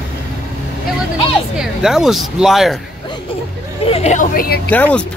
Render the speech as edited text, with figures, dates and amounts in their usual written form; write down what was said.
It wasn't even scary. That was liar. Over here. That was.